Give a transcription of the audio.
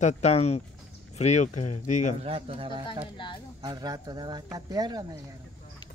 Está tan frío que digan. Al rato se va a estar tierra, me dijeron.